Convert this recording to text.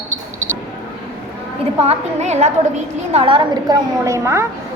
இது பார்த்தீங்கன்னா எல்லாத்தோட வீட்லேயும் இந்த அலாரம் இருக்கிற மூலயமா.